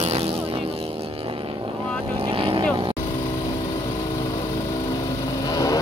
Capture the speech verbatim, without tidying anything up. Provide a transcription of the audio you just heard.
Mati injo.